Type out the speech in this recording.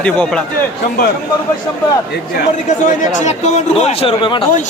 भोपळा. 100 100 रुपये, 100, 100 कसं होईल? 151 रुपये. 200 रुपये म्हणा.